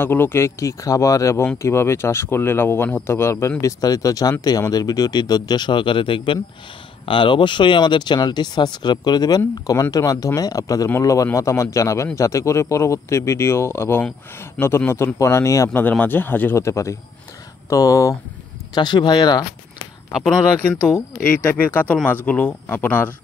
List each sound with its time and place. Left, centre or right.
0.0 s speech: left
3.8 s speech: left
9.7 s speech: left
14.6 s speech: centre
15.1 s speech: left
15.7 s speech: left
16.5 s speech: left
18.8 s speech: left
21.2 s speech: centre